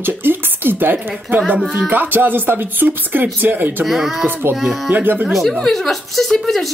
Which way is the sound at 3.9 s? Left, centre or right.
Centre.